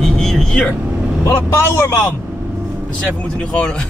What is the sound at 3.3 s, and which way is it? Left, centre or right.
Speech, centre.